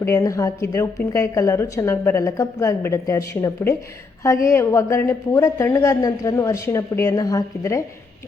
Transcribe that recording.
ಪುಡಿಯನ್ನು ಹಾಕಿದರೆ ಉಪ್ಪಿನಕಾಯಿ ಕಲರು ಚೆನ್ನಾಗಿ ಬರಲ್ಲ, ಕಪ್ಪಗಾಗಿಬಿಡುತ್ತೆ ಅರಿಶಿಣ ಪುಡಿ. ಹಾಗೆ ಒಗ್ಗರಣೆ ಪೂರ ತಣ್ಣಗಾದ ನಂತರನೂ ಅರಿಶಿಣ ಪುಡಿಯನ್ನು ಹಾಕಿದರೆ.